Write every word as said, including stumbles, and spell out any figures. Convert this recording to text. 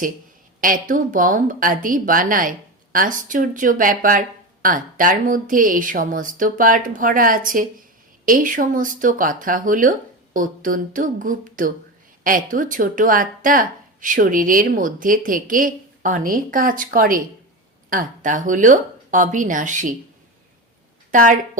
এত বম্ব আদি বানায়, আশ্চর্য ব্যাপার। আত্মার মধ্যে এই সমস্ত পার্ট ভরা আছে। এই সমস্ত কথা হলো অত্যন্ত গুপ্ত। এত ছোট আত্মা শরীরের মধ্যে থেকে অনেক কাজ করে। আত্মা হলো অবিনাশী। তার।